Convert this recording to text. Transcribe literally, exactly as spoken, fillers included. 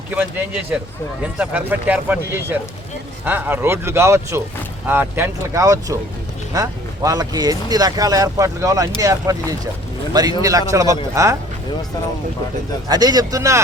ముఖ్యమంత్రి ఏం చేశారు? ఎంత పర్ఫెక్ట్ ఏర్పాట్లు చేశారు. ఆ, ఆ రోడ్లు కావచ్చు, ఆ టెంట్లు కావచ్చు, ఆ, వాళ్ళకి ఎన్ని రకాల ఏర్పాట్లు కావాలో అన్ని ఏర్పాట్లు చేశారు. మరి ఇన్ని లక్షల భక్తులు, ఆ? అదే చెప్తున్నా.